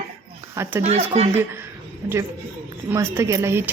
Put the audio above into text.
आजचा दिवस खूप म्हणजे मस्त गेला. ही.